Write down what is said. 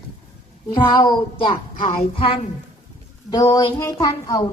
เราจะขายท่าน โดยให้ท่านเอา